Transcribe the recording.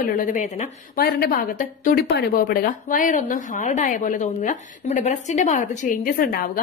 പോലുള്ളൊരു വേദന, വയറിന്റെ ഭാഗത്ത് തുടിപ്പ് അനുഭവപ്പെടുക, വയറൊന്ന് ഹാർഡായ പോലെ തോന്നുക, നമ്മുടെ ബ്രസ്റ്റിന്റെ ഭാഗത്ത് ചേഞ്ചസ് ഉണ്ടാവുക.